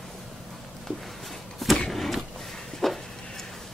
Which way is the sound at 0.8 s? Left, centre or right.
Centre.